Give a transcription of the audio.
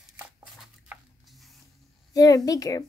They're bigger.